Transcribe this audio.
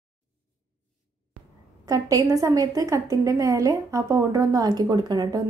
Cut ചെയ്യുന്ന സമയത്ത് കത്തിന്റെ മേലെ ആ പൗഡർ ഒന്ന് ആക്കി കൊടുക്കണം കേട്ടോ.